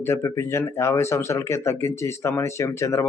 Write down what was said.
వృద్ధాప్య పింఛన్ 50 సంవత్సరాలకే తగ్గించి ఇస్తామని సీఎం చంద్రబాబు.